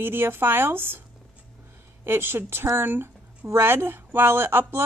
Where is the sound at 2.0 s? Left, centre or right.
Right.